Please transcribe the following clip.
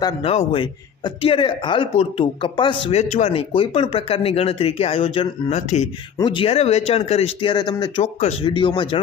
ન હોય. અત્યારે હાલ પૂરતું કપાસ વેચવાની કોઈપણ પ્રકારની ગણતરી કે આયોજન નથી. હું જ્યારે વેચાણ કરીશ ત્યારે તમને ચોક્કસ વિડીયોમાં જણાવીશ.